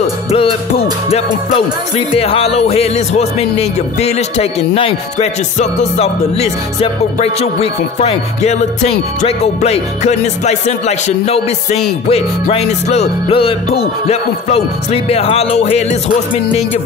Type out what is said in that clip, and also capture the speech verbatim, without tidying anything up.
Blood pool, left them floating. Sleepy hollow, headless horsemen in your village, taking name. Scratch your suckers off the list. Separate your wig from frame. Guillotine, Draco blade, cutting and slicing like Shinobi scene. Wet, rain and slug, blood pool, left them floating. Sleepy hollow, headless horsemen in your